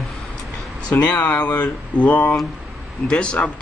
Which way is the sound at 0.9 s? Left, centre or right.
Left.